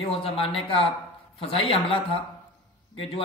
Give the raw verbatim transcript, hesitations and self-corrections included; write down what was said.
ये उस ज़माने का फ़ज़ाई हमला था कि जो।